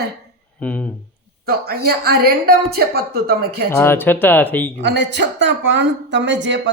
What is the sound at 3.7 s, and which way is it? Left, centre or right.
Speech, centre.